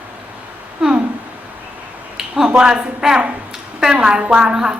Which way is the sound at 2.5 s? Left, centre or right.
Centre.